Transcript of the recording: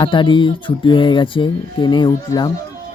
তাড়াতাড়ি ছুটি হয়ে গেছে, ট্রেনে উঠলাম।